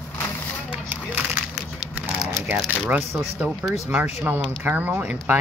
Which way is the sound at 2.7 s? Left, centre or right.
Right.